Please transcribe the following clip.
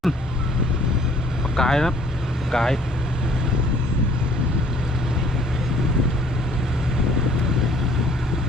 ปลากายนะครับปลากาย